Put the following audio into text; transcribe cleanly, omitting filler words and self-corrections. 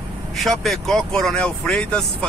Chapecó, Coronel Freitas.